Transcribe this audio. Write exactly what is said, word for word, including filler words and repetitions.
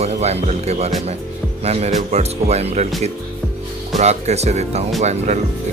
है वाइमरल के बारे में। मैं मेरे बर्ड्स को वाइमरल की खुराक कैसे देता हूँ। वाइमरल।